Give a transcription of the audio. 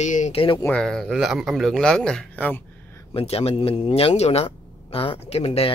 Cái nút mà âm lượng lớn nè, không? Mình chạm mình nhấn vô nó. Đó, cái mình đè.